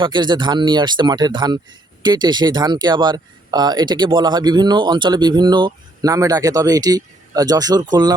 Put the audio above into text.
কৃষকের যে ধান নিয়ে আসছে, মাঠের ধান কেটে সেই ধানকে আবার এটাকে বলা হয়, বিভিন্ন অঞ্চলে বিভিন্ন নামে ডাকে, তবে এটি যশোর, খুলনা।